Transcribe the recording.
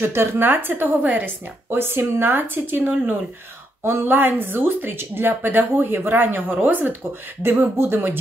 14 вересня о 17:00 онлайн-зустріч для педагогів раннього розвитку, де ми будемо